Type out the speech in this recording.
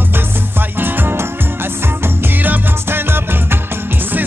This fight. I said, get up, stand up.